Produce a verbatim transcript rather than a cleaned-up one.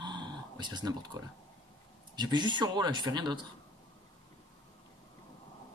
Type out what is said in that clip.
Oh, il se passe n'importe quoi là. J'appuie juste sur O là, je fais rien d'autre.